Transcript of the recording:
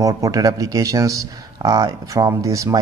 More ported applications from this.